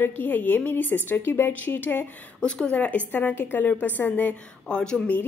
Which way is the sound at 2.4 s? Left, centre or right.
Left.